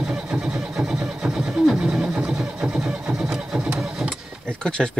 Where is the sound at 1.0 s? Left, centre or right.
Centre.